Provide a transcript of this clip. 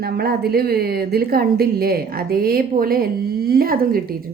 നമ്മളതിൽ ഇതിൽ കണ്ടില്ലേ, അതേപോലെ എല്ലാതും കിട്ടിയിട്ടുണ്ട്.